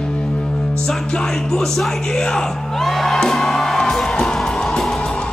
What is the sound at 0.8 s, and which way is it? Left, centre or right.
Music, centre.